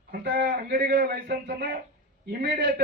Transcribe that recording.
ಅಂತ ಅಂಗಡಿಗಳ ಲೈಸೆನ್ಸ್ ಅನ್ನ ಇಮಿಡಿಯೇಟ್.